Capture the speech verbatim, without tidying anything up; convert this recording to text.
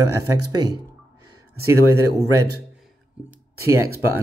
F X B. See the way the little red T X button